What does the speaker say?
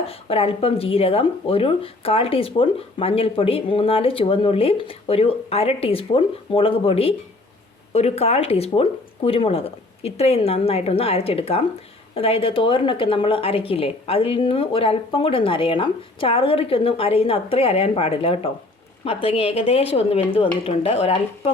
ഒരല്പം ജീരകം, ഒരു 1/4 ടീസ്പൂൺ മഞ്ഞൾപ്പൊടി, 3-4 ചുവന്നുള്ളി, ഒരു അര ടീസ്പൂൺ മുളക് പൊടി, ഒരു 1/4 ടീസ്പൂൺ കുരുമുളക്. ഇത്രയും നന്നായിട്ടൊന്ന് അരച്ചെടുക്കാം. അതായത് തോരനൊക്കെ നമ്മൾ അരയ്ക്കില്ലേ, അതിൽ നിന്ന് ഒരല്പം കൂടി ഒന്ന് അരയണം. ചാറുകറിക്കൊന്നും അരയുന്ന അത്രയും അരയാൻ പാടില്ല കേട്ടോ. മത്തങ്ങ ഏകദേശം ഒന്ന് വെന്ത് വന്നിട്ടുണ്ട്. ഒരല്പം.